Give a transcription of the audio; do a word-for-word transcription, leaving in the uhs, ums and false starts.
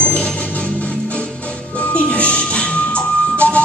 In de Stand.